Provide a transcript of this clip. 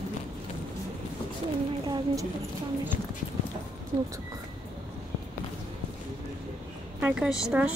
Elimden geldiğince göstermeye çalışıyorum. Nutuk. Arkadaşlar.